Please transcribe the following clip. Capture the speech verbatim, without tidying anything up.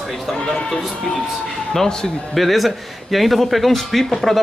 A gente tá mandando todos os pedidos. Não, beleza? E ainda vou pegar uns pipa pra dar.